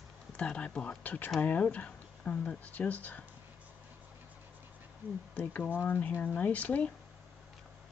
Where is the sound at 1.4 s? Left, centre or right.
Left.